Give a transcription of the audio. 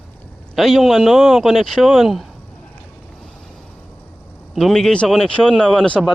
Ay, yung ano, connection. Dumigay sa connection na ano sa.